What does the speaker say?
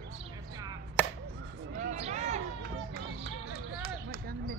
Right down the middle.